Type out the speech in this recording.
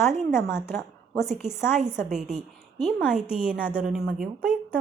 ಕಾಲಿಂದ ಮಾತ್ರ ಒಸಕಿ ಸಾಯಿಸಬೇಡಿ. ಈ ಮಾಹಿತಿ ಏನಾದರೂ ನಿಮಗೆ ಉಪಯುಕ್ತ.